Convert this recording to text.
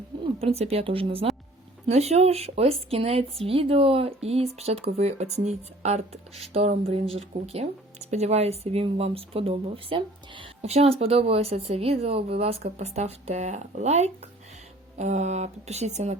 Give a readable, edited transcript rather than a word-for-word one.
Ну, в принципі, я теж не знаю. Ну що ж, ось кінець відео, і спочатку ви оцініть арт Stormbringer Cookie. Сподіваюся, він вам сподобався. Якщо вам сподобалося це відео, будь ласка, поставте лайк, підпишіться на